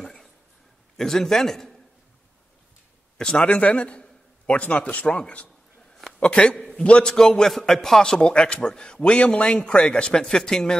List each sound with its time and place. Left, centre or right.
0.0 s a sound: centre
0.9 s a man's voice: centre
3.2 s speech: left
3.4 s a man's voice: left
6.1 s a man's voice: left
8.2 s a man's voice: left